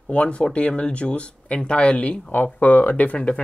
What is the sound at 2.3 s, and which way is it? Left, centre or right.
Speech, left.